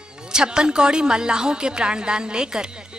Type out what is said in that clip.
56 कौड़ी मल्लाहों के प्राणदान लेकर।